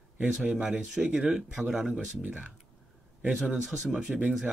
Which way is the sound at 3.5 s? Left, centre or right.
Centre.